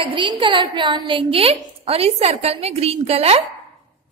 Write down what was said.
Green colour crayon लेंगे और इस सर्कल में ग्रीन कलर।